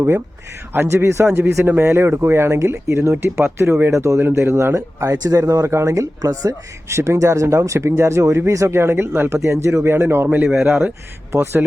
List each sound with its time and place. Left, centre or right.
0.9 s speech: right
4.2 s speech: right
4.5 s speech: right
5.2 s speech: right
6.8 s speech: right
8.8 s speech: right
9.4 s speech: right
9.9 s speech: right
10.4 s speech: centre
11.3 s speech: right